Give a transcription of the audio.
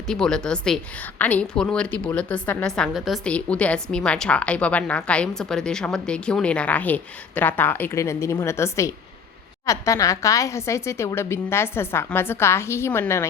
बोलत असते आणि फोनवरती बोलत असताना सांगत असते, उद्याच मी माझ्या आईबाबांना कायमचं परदेशामध्ये घेऊन येणार आहे. तर आता इकडे नंदिनी म्हणत असते, आता ना काय हसायचे तेवढं बिंदास हसा, माझं काहीही म्हणणं नाही.